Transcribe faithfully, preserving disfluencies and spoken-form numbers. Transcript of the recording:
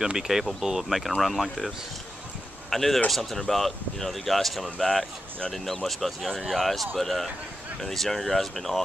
Going to be capable of making a run like this? I knew there was something about, you know, the guys coming back. You know, I didn't know much about the younger guys, but uh, man, these younger guys have been awesome.